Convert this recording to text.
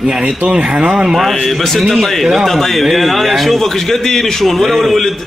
يعني يعطوني حنان ما اعرف. بس انت طيب، انت طيب. يعني أنا اشوفك إيش قد ينشرون ولو الولد.